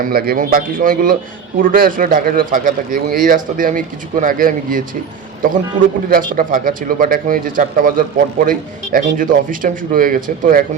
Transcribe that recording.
লাগে এবং বাকি সময়গুলো পুরোটাই আসলে ঢাকা শহরে ফাঁকা থাকে। এবং এই রাস্তা দিয়ে আমি কিছুক্ষণ আগে আমি গিয়েছি, তখন পুরোপুরি রাস্তাটা ফাঁকা ছিল। বাট এখন এই যে 4টা বাজার পর পরেই এখন যেহেতু অফিস টাইম শুরু হয়ে গেছে, তো এখন।